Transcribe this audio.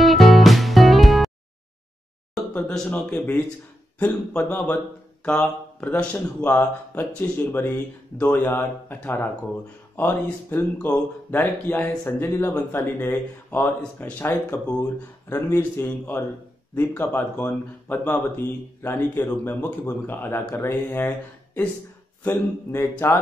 प्रदर्शनों के बीच फिल्म पद्मावत का प्रदर्शन हुआ 25 जनवरी 2018 को और इस फिल्म को डायरेक्ट किया है संजय लीला भंसाली ने और इसमें शाहिद कपूर, रणवीर सिंह और दीपिका पादुकोण पद्मावती रानी के रूप में मुख्य भूमिका अदा कर रहे हैं। इस फिल्म ने 4